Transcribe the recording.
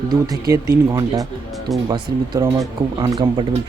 2 থেকে 3 ঘন্টা। তো বাসের ভিতরে আমার খুব আনকমফোর্টেবল।